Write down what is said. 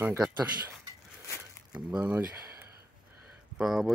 92-es. Ebben a nagy fába.